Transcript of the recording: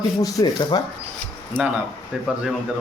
কি ফুটছে পেপার? না না, পেপার যেমন।